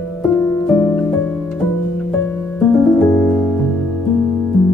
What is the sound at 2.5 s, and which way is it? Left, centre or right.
Music, left.